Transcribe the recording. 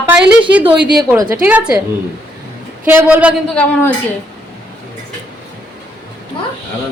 ভাপা ইলিশই দই দিয়ে করেছে, ঠিক আছে? খেয়ে বলবা কিন্তু কেমন হয়েছে।